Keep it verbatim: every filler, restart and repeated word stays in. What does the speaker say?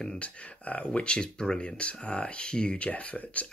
Uh, which is brilliant, uh, huge effort.